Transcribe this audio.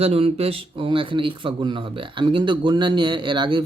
নুন পেশ এবং এখানে ইকফা গুন্না হবে। আমি কিন্তু গুন্না নিয়ে এর আগে।